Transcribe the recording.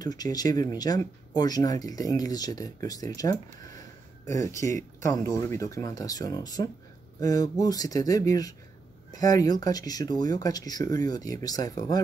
Türkçe'ye çevirmeyeceğim. Orijinal dilde, İngilizce'de göstereceğim. Ki tam doğru bir dokümantasyon olsun. Bu sitede her yıl kaç kişi doğuyor, kaç kişi ölüyor diye bir sayfa var.